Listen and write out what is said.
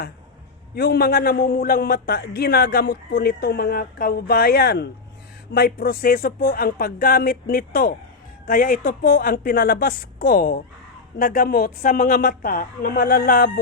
Yung mga namumulang mata, ginagamot po nito, mga kababayan. May proseso po ang paggamit nito. Kaya ito po ang pinalabas ko na gamot sa mga mata na malalabo.